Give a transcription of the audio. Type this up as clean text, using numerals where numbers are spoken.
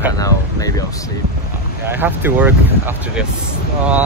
And maybe I'll sleep. Yeah, I have to work after this.